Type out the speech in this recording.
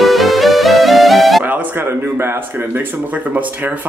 Alex got a new mask and it makes him look like the most terrifying.